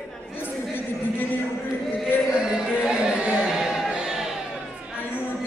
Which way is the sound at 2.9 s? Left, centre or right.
Centre.